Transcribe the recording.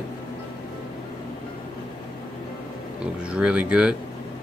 Looks really good.